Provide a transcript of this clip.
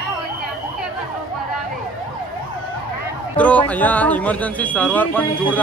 મિત્રો, અહીંયા ઇમરજન્સી સારવાર પણ જોરદાર.